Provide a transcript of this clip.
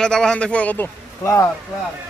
¿Le estás bajando el fuego tú? Claro, claro.